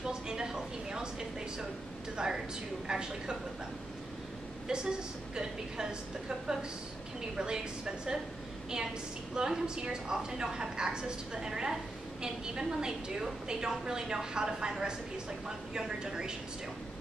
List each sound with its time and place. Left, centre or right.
0.0 s a sound: centre
2.1 s a woman's voice: centre
4.6 s a woman's voice: centre
9.3 s a woman's voice: centre